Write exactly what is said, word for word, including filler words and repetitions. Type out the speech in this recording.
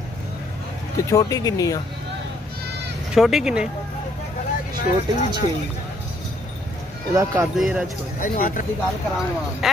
ते छोटी किन्नी आ? छोटी किन्ने? छोटी भी छे। ਇਹਦਾ ਕੱਦ ਜਿਹੜਾ ਛੋਟਾ। ਇਹਨੂੰ ਅੱਠ ਦੀ ਗੱਲ ਕਰਾਵਾਂ।